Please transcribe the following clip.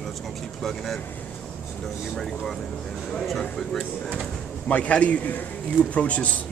Just gonna keep plugging at it and get ready to go out and try to play great. Mike, how do you approach this?